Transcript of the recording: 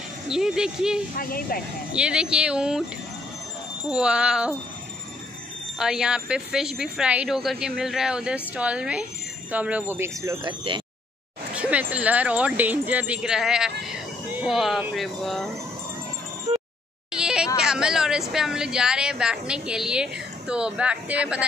ये देखिए, हाँ, यही बैठे हैं। ये देखिए ऊँट, वाह। और यहाँ पे फिश भी फ्राइड होकर के मिल रहा है उधर स्टॉल में, तो हम लोग वो भी एक्सप्लोर करते हैं। मैं तो लहर और डेंजर दिख रहा है, बाप रे बाप। ये है कैमल और इस पे हम लोग जा रहे हैं बैठने के लिए। तो बैठते हुए पता